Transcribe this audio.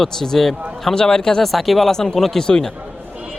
হচ্ছি যে হামজা ভাইয়ের কাছে সাকিব আল হাসান কোনো কিছুই না।